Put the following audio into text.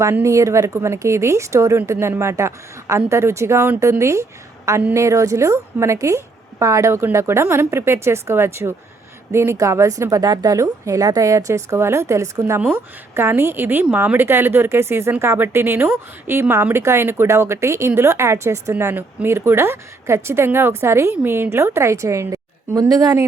1 year వరకు మనకి ఇది స్టోర్ ఉంటుందన్నమాట. అంత రుచిగా ఉంటుంది. అన్ని రోజులు మనకి పాడవకుండా కూడా మనం ప్రిపేర్ చేసుకోవచ్చు. దీనికి కావాల్సిన పదార్థాలు ఎలా తయారు చేసుకోవాలో తెలుసుకుందాము. కానీ ఇది మామిడికాయలు దొరికే సీజన్ కాబట్టి నేను ఈ మామిడికాయను కూడా ఒకటి ఇందులో యాడ్ చేస్తున్నాను. మీరు కూడా ఖచ్చితంగా ఒకసారి మీ ఇంట్లో ట్రై చేయండి. ముందుగా నేను